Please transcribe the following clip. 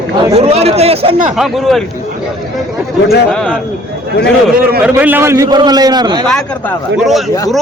गुरुवारी तर येसान ना? हा, गुरुवारी. परभणीला मी परभणीला येणार नाही. काय करता आता? गुरुवार.